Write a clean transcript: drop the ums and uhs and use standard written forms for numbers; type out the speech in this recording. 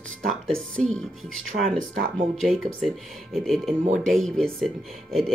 Stop the seed. He's trying to stop Mo Jacobs and Mo Davis and